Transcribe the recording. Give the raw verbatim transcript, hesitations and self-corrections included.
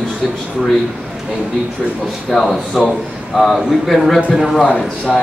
Six three named Dietrich Mostella. So uh, we've been ripping and running.